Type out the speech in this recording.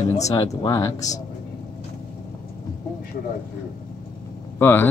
Inside the wax. But